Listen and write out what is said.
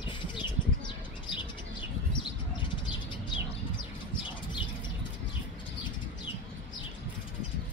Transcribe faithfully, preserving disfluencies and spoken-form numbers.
(no speech)